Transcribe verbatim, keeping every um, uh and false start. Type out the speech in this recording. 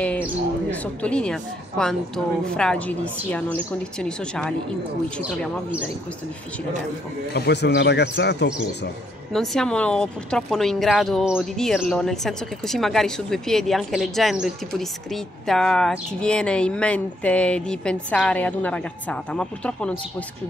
Mh, sottolinea quanto fragili siano le condizioni sociali in cui ci troviamo a vivere in questo difficile tempo. Ma può essere una ragazzata o cosa? Non siamo purtroppo noi in grado di dirlo, nel senso che così magari su due piedi, anche leggendo il tipo di scritta, ti viene in mente di pensare ad una ragazzata, ma purtroppo non si può escludere.